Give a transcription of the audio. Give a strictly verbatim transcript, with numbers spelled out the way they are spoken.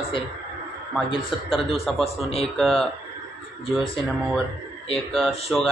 असेल, मागील सत्तर दिवसापासून एक जिओ सिनेमावर एक शो.